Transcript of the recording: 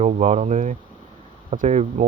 Hold on. I'd say.